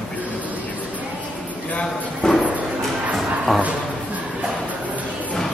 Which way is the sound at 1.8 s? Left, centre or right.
Left.